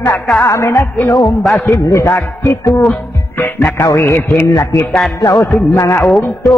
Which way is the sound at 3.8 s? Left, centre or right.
Left.